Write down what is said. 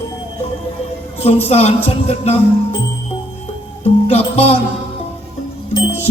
สงสารฉันเถิดนะ กลับบ้าน